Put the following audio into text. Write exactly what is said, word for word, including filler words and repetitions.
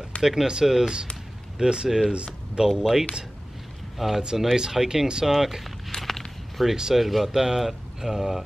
Thicknesses. This is the light. Uh, it's a nice hiking sock. Pretty excited about that. Uh,